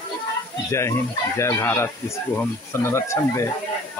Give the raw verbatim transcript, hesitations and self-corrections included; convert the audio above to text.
जय हिंद, जय भारत। इसको हम संरक्षण दें।